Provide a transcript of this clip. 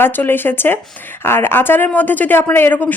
চলে এসেছে। আর আচারের মধ্যে যদি আপনারা এরকম